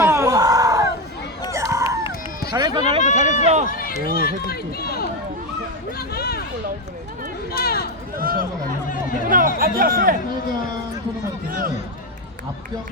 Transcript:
잘했어, 잘했어, 잘했어. 오, 헤딩. 다시 한번 알려드립니다. 이준아, 앞에, 앞에. 8강 토너먼트는 앞경.